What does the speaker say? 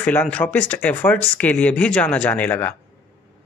Philanthropist efforts के लिए भी जाना जाने लगा।